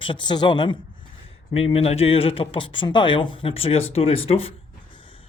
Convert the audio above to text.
Przed sezonem. Miejmy nadzieję, że to posprzątają na przyjazd turystów.